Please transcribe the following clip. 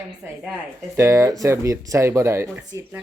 ใส่ได้ แต่แซนด์วิชใส่บ่ได้ หมดสิทธิ์นะ